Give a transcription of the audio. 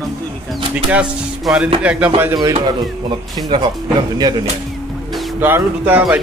বিকাশ মাৰি দিলে একদম পাই যাব এই ল'ৰাটো। মনত চিন ৰাখক, একদম ধুনীয়া ধুনীয়া। তো আৰু দুটা।